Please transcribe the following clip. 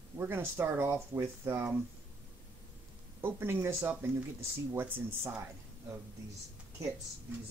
We're going to start off with opening this up, and you'll get to see what's inside of these kits.